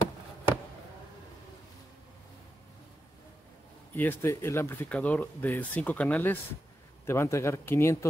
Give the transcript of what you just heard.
Y este, el amplificador de 5 canales, te va a entregar 500.